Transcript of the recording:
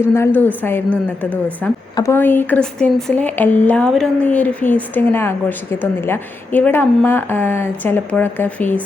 തിരുനാൾ ദിവസമായിരുന്നു ഇന്നത്തെ ദിവസം. അപ്പോൾ ഈ ക്രിസ്ത്യൻസിലെ എല്ലാവരും ഒന്നും ഈ ഒരു ഫീസ്റ്റ് ഇങ്ങനെ ആഘോഷിക്കത്തൊന്നുമില്ല. ഇവിടെ അമ്മ ചിലപ്പോഴൊക്കെ ഫീസ്റ്റ്.